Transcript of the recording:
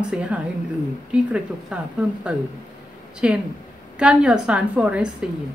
เสียหายอื่นๆที่กระจกตาเพิ่มเติม เช่น การหยอดสารฟลูออเรสซีน